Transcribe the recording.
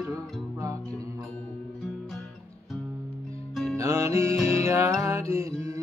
Of rock and roll. And honey, I didn't.